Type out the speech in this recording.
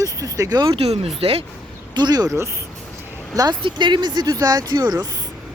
Üst üste gördüğümüzde duruyoruz. Lastiklerimizi düzeltiyoruz.